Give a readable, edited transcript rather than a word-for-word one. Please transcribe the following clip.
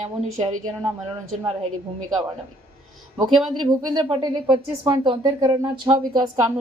નિયમોની શહેરીજનોના મનોરંજનમાં રહેલી ભૂમિકા વર્ણવી. મુખ્યમંત્રી ભૂપેન્દ્ર પટેલે 25.73 કરોડના છ વિકાસ કામનું.